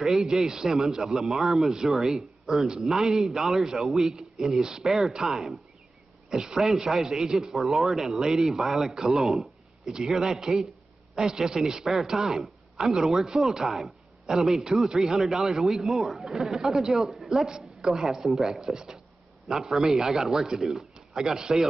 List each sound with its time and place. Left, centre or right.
0.0 s a man's voice: centre